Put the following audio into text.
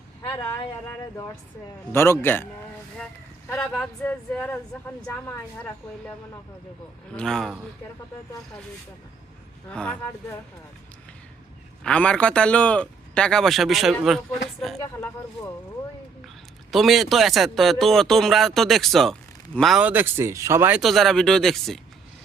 হেরা এরারে ধরছে। ধরক গা। হেরা ভাবছে যে এরা যখন জামাই হেরা কইলে মনে করে দেবো। হ্যাঁ। মুখের কথা তো আর কাজ হইতো না, টাকার দরকার। আমার কথা হলো টাকা পয়সা বিষয়। আর এত পরিশ্রম কে খেলা করবো ওই। তুমি তো আচ্ছা, তো তোমরা তো দেখছো, মাও দেখছে, সবাই তো যারা ভিডিও দেখছে।